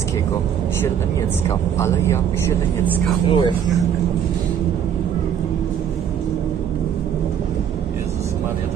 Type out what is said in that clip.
Zieleniecka, Aleja Zieleniecka. Jezus Maria.